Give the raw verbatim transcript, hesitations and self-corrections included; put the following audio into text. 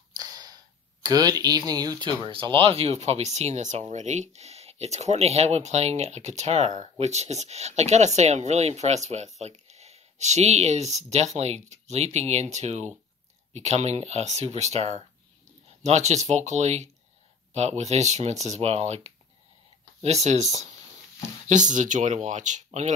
Good evening, YouTubers. A lot of you have probably seen this already. It's Courtney Hadwin playing a guitar, which is, I gotta say, I'm really impressed with. Like, she is definitely leaping into becoming a superstar. Not just vocally, but with instruments as well. Like, this is, this is a joy to watch. I'm gonna